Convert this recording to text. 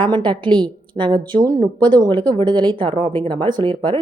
Clement Atlee, நாங்கள் June 30 உங்களுக்கு விடுதலை தர்றோம் அப்படிங்கிற மாதிரி சொல்லியிருப்பார்.